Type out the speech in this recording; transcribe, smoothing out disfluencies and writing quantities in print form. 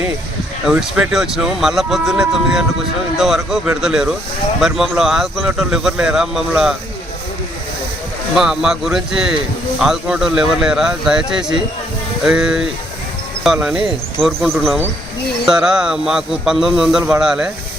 విడిచిపెట్టి వచ్చినాము. మళ్ళీ పొద్దున్నే 9 గంటలకు వచ్చినాము. ఇంతవరకు పెడతలేరు. మరి మమ్మల్ని ఆదుకునేటోళ్ళు ఎవరు లేరా? మమ్మల్ని మా గురించి ఆదుకునేటోళ్ళు ఎవరు లేరా? దయచేసి కావాలని కోరుకుంటున్నాము. ధర మాకు 1900 పడాలి.